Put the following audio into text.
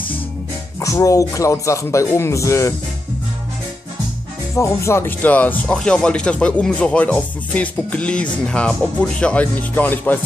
Crow klaut Sachen bei Umse. Warum sage ich das? Ach ja, weil ich das bei Umse heute auf Facebook gelesen habe, obwohl ich ja eigentlich gar nicht bei